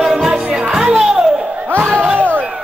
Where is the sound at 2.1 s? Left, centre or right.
Right.